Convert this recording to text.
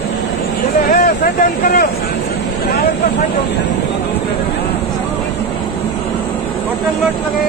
चलो, side down करो। Hotel lot.